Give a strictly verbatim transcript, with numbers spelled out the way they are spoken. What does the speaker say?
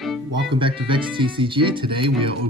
Welcome back to Vex T C G. Today we are